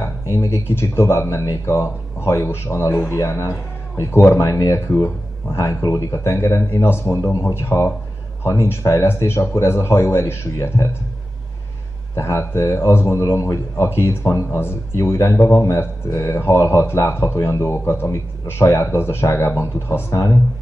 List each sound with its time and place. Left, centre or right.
0.0 s speech: left
12.2 s speech: left